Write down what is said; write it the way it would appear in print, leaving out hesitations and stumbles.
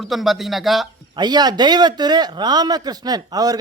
கொடுத்தோன்னு பார்த்தீங்கன்னாக்கா ஐயா தெய்வ திரு ராமகிருஷ்ணன் அவர்கள்.